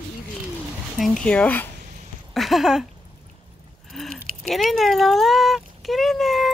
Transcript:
Thank you. Get in there, Lola. Get in there.